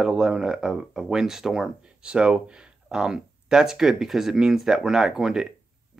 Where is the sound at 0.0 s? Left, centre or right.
Centre.